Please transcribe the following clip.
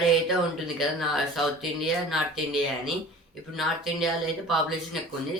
అయితే ఉంటుంది కదా, south India, north India అని. ఇప్పుడు నార్త్ ఇండియాలో అయితే పాపులేషన్ ఎక్కువ ఉంది.